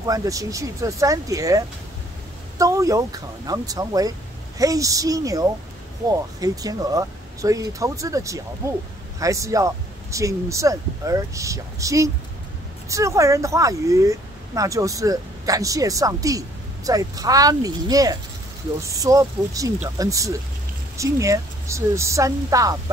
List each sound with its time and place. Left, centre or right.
0.0 s speech: centre
2.6 s speech: centre